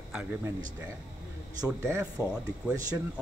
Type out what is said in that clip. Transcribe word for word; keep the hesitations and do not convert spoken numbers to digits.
Agreement is there. So therefore, the question.